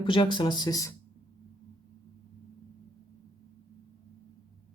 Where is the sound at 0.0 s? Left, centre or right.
Left.